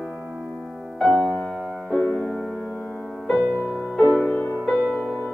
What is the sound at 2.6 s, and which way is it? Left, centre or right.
Music, left.